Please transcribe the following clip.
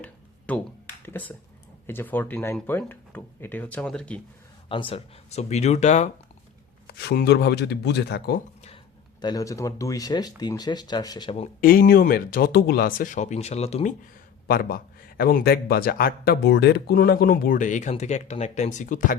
2, ঠিক আছে? এই যে 49.2, এটাই হচ্ছে আমাদের কি আনসার। সো ভিডিওটা সুন্দরভাবে যদি বুঝে থাকো তাহলে হচ্ছে তোমার 2 শেষ, 3 শেষ, 4 শেষ, এবং এই নিয়মের যতগুলো আছে সব ইনশাল্লাহ তুমি পারবা। এবং দেখবা যে 8টা বোর্ডের কোনো না কোনো বোর্ডে এখান থেকে একটা না একটা এমসিকিউ থাকবে।